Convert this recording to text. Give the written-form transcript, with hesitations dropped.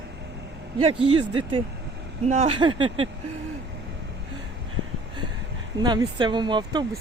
Як їздити на місцевому автобусі.